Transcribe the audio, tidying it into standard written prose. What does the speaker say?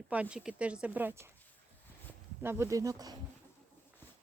Тюльпанчики теж забрати на будинок.